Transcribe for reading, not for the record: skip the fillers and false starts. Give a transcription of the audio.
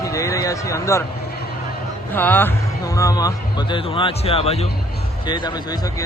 જઈ રહ્યા છીએ અંદર. હા, ધૂણામાં બધે ધૂણા જ છે આ બાજુ, જે તમે જોઈ શકીએ.